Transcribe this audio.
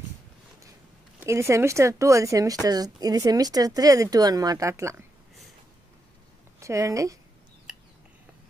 ఇది సెమిస్టర్ 2, ఇది సెమిస్టర్ 3, అది 2 అనమాట. అట్లా చూడండి.